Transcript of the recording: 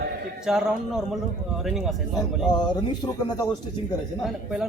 एक चार round normal running असेल नॉर्मली. रनिंग सुरू करण्याचा अगोदर स्ट्रेचिंग करायची ना? पहिला.